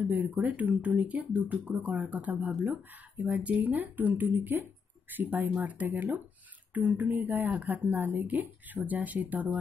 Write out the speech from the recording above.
বের করে টুনটুনিকে দু টুকরো করার কথা ভাবলো। এবার যেই না টুনটুনিকে সিপাই মারতে গেল, টুনটুনির গায়ে আঘাত না লেগে সোজা সেই তরোয়াল।